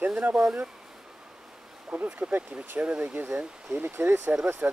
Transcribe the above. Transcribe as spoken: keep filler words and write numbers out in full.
Kendine bağlıyor. Kuduz köpek gibi çevrede gezen tehlikeli serbest.